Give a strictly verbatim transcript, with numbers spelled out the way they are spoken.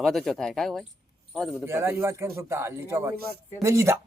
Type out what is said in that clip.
હવે તો ચો થાય કાંઈ હોય, હવે તો બધું પહેલાની વાત કરું છું તો હાલની ચો વાત. મેં લીધા.